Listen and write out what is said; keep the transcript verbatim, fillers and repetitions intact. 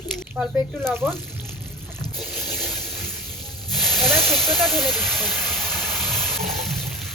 অল্প একটু লবণ। এবার শুক্তোটা ঢেলে দিচ্ছি।